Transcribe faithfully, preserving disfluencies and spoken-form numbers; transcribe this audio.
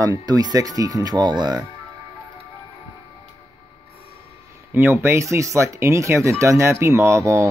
um, three sixty controller. And you'll basically select any character that doesn't have to be Marvel.